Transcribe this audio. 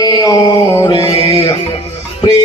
રે.